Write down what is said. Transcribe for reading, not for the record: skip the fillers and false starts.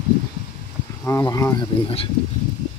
हाँ वहाँ है बैनर।